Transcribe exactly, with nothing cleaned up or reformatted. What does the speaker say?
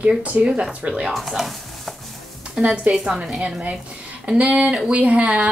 Figure too. That's really awesome. And that's based on an anime. And then we have